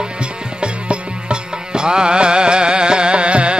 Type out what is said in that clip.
(no speech)